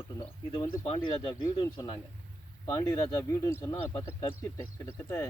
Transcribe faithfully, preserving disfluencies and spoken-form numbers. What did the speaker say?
போட்டிருந்தோம். இது வந்து பாண்டியராஜா வீடுன்னு சொன்னாங்க. பாண்டியராஜா வீடுன்னு சொன்னால் பார்த்தா கற்திட்டை கிட்டத்தட்ட.